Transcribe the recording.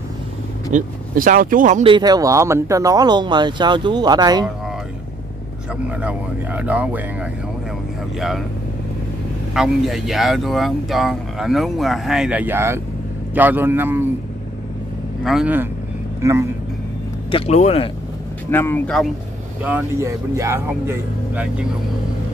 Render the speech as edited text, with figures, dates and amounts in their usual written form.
Sao chú không đi theo vợ mình trên đó luôn mà sao chú ở đây? Thôi, sống ở đâu rồi, ở đó quen rồi, không theo vợ nữa. Ông và vợ tôi không cho là nếu mà hai là vợ cho tôi năm, nói năm chất lúa này, 5 công cho đi về bên vợ không gì là chuyên lùng.